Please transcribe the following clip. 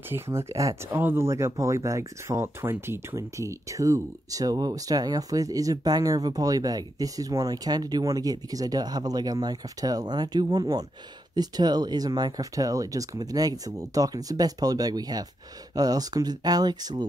Take a look at all the LEGO polybags for 2022. So what we're starting off with is a banger of a polybag. This is one I kind of do want to get because I don't have a LEGO Minecraft turtle and I do want one. This turtle is a Minecraft turtle. It does come with an egg, it's a little dock, and it's the best polybag we have. It also comes with Alex, a little